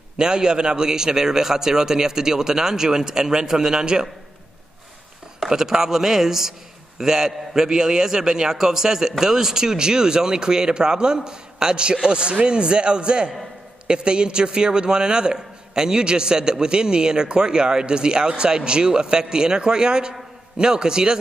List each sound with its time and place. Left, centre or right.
0.2 s a man's voice: right
5.5 s a man's voice: centre